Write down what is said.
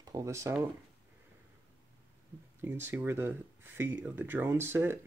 Pull this out. You can see where the feet of the drone sit.